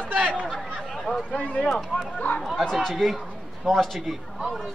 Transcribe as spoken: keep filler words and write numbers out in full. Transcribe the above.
That's it, Chiggy. Nice, Chiggy.